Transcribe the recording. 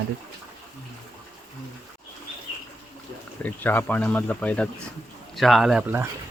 एक चहा पाण्यामधला पहिलाच चहा आलाय आपला.